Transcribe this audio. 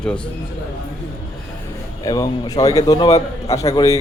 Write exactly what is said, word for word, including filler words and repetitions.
জোস। এবং সবাইকে ধন্যবাদ, আশা করি।